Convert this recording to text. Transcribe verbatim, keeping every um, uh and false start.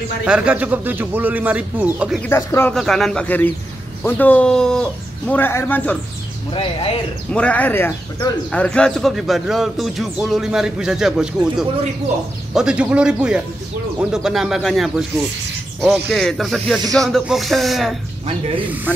Harga cukup tujuh puluh lima ribu. Oke, kita scroll ke kanan Pak Geri. Untuk murai air mancur. Murai air. Murai air ya. Betul. Harga cukup dibanderol tujuh puluh lima ribu saja bosku. Untuk tujuh puluh ribu om. Oh, tujuh puluh ribu ya. tujuh puluh. Untuk penampakannya bosku. Oke, tersedia juga untuk boxnya Mandarin.